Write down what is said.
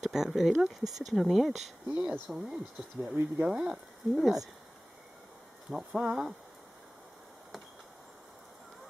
About ready. Look, he's sitting on the edge. Yeah, that's what I mean. It's just about ready to go out. He is. Not far.